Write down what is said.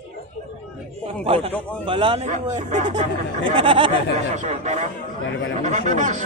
Godhog balane kuwe. Bala-bala musuh.